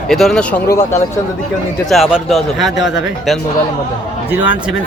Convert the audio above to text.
এ ধরনের সংগ্রহ বা কালেকশন যদি কেউ নিতে চায়, আবার দেওয়া যাবে? হ্যাঁ, দেওয়া যাবে। দেন মোবাইল নাম্বার দেন। 017।